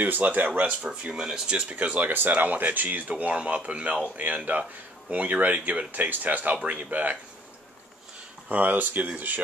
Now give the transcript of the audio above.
Do is let that rest for a few minutes, just because, like I said, I want that cheese to warm up and melt, and when we get ready to give it a taste test, I'll bring you back. All right, let's give these a shot.